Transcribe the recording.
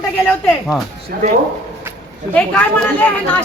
कुठे गेले होते? हे काय म्हणाले? हे?